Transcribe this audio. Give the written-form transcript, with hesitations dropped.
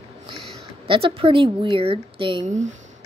That's a pretty weird thing.